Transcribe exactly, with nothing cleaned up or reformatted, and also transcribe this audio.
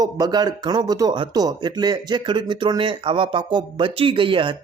બગાડ ઘણો બધો હતો, એટલે જે ખેડૂત મિત્રોને આવા પાકો બચી ગયા હતા.